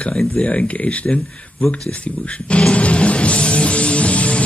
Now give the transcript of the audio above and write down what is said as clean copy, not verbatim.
Kind, they are engaged in work distribution.